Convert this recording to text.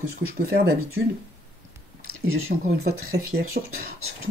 Que ce que je peux faire d'habitude. Et je suis encore une fois très fière, surtout.